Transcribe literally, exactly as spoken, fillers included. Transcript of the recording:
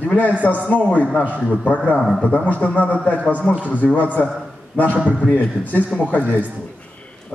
Является основой нашей вот программы, потому что надо дать возможность развиваться нашим предприятиям, сельскому хозяйству.